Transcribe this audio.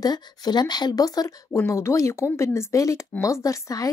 ده في لمح البصر، والموضوع يكون بالنسبة لك مصدر سعادة.